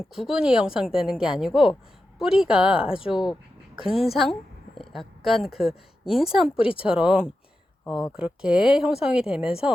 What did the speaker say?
구근이 형성되는 게 아니고 뿌리가 아주 근상, 약간 그 인삼 뿌리처럼 그렇게 형성이 되면서.